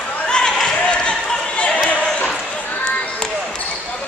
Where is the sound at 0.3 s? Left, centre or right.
Centre.